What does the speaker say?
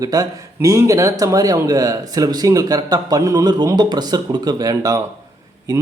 கிட்ட நீங்கள் நினச்ச மாதிரி அவங்க சில விஷயங்கள் கரெக்டாக பண்ணணும்னு ரொம்ப ப்ரெஷர் கொடுக்க வேண்டாம்.